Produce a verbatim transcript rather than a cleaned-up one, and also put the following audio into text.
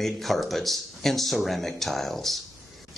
Carpets and ceramic tiles.